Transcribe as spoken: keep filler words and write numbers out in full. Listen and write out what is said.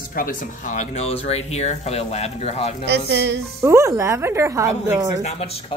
This is probably some hognose right here. Probably a lavender hognose. This is... Ooh, a lavender hognose. Probably, there's not much color.